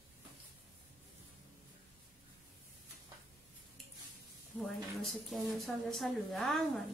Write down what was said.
Bueno, no sé quién nos haya saludado.